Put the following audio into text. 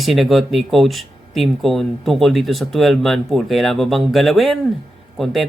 Sinagot ni Coach Tim Cone tungkol dito sa 12-man pool. Kailangan ba bang galawin? Kontento